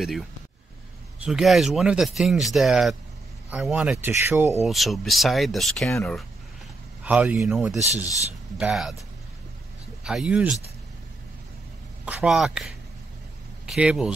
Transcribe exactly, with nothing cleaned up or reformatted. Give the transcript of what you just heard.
Video. So guys, one of the things that I wanted to show also beside the scanner, how do you know this is bad? I used Croc cables.